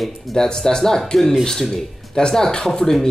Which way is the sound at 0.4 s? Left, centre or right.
Centre.